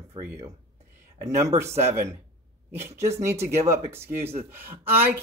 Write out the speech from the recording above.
for you. And number 7, you just need to give up excuses. I